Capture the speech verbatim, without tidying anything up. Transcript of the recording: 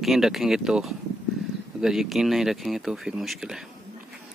यकीन रखेंगे तो, अगर यकीन नहीं रखेंगे तो फिर मुश्किल है।